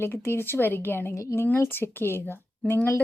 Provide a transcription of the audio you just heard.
തിരിച്ചു വരികയാണെങ്കിൽ നിങ്ങൾ ചെക്ക് ചെയ്യുക, നിങ്ങളുടെ.